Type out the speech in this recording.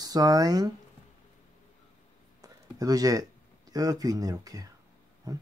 사인 얘도 이제 이렇게 있네, 이렇게.